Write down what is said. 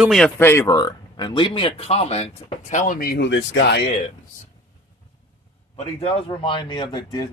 Do me a favor and leave me a comment telling me who this guy is. But he does remind me of the Disney.